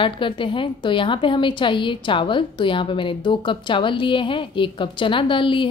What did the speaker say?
Start करते हैं। तो यहाँ पे हमें चाहिए चावल। तो यहाँ पे मैंने 2 कप चावल लिए हैं, 1 कप चना दाल ली।